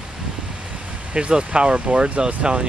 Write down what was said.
Here's those power boards I was telling